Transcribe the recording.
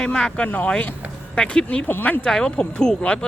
มากก็น้อย แต่คลิปนี้ผมมั่นใจว่าผมถูก100%